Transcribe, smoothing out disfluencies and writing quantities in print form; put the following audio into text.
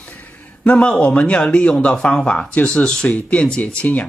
那么我们要利用的方法就是水电解氢氧。